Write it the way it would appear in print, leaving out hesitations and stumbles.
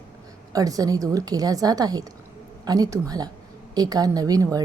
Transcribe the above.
अडचणी दूर केल्या जात आहेत आणि तुम्हाला एका नवीन वळणावर.